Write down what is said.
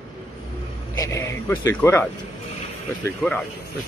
Questo è il coraggio, questo è il coraggio.